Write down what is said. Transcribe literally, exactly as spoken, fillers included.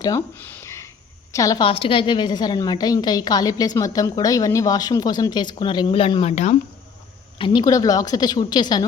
చాలా ఫాస్ట్గా అయితే వేసేసారనమాట. ఇంకా ఈ ఖాళీ ప్లేస్ మొత్తం కూడా ఇవన్నీ వాష్రూమ్ కోసం తీసుకున్న రింగులు అనమాట. అన్నీ కూడా వ్లాగ్స్ అయితే షూట్ చేశాను.